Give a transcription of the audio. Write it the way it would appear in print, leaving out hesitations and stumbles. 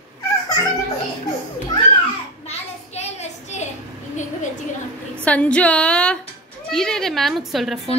மேல ஸ்கேல் வச்சுட்டு இங்க இங்க வச்சுக்கிறான். சஞ்சு இரு இரு, மேமுக்கு சொல்கிறேன் ஃபோன்.